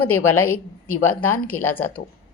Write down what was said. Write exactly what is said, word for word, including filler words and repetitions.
देवाला एक दिवा दान केला जातो.